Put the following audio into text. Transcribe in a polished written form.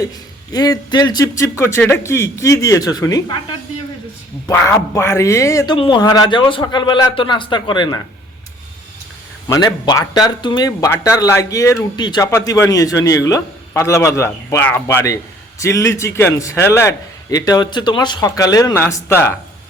এ তেল চিপচিপ করছে, এটা কি কি দিয়েছো শুনি? বাটার দিয়ে ভেজেছি। বাবারে, এ তো মহারাজাও সকালবেলা এত নাস্তা করে না। মানে বাটার, তুমি বাটার লাগিয়ে রুটি চাপাতি বানিয়েছো নি এগুলো পাতলা পাতলা। বাবারে, chilli chicken, salad, এটা হচ্ছে তোমার সকালের নাস্তা।